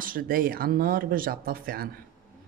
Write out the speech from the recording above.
10 دقايق على النار، برجع بطفي عنها.